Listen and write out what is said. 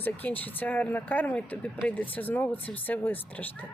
Закінчиться гарна карма, і тобі прийдеться знову це все вистраждати.